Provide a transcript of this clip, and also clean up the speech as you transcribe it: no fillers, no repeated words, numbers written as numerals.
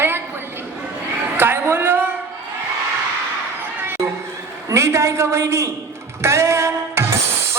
तळ्यात बोलले. काय बोललो? नीट ऐका वहिनी, तळ्यात.